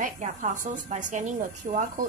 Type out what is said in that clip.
Track their parcels by scanning the QR code.